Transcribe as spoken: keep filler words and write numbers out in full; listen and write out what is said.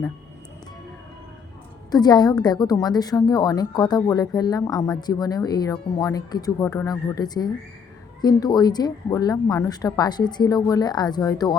না। তো যাই হোক, দেখো তোমাদের সঙ্গে অনেক কথা বলে ফেললাম। আমার জীবনেও এইরকম অনেক কিছু ঘটনা ঘটেছে, কিন্তু ওই যে বললাম মানুষটা পাশে ছিল বলে আজ হয়তো।